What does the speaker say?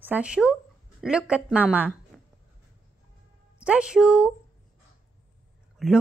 Sashu, look at Mama. Sashu.